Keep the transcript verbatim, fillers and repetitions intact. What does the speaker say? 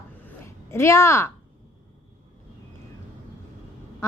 രാ.